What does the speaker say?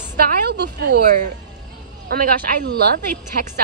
Style before. Oh my gosh, I love the textile.